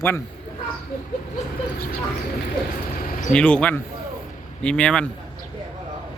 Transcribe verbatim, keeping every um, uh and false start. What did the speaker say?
มัน นี่ลูกมัน นี่แม่มัน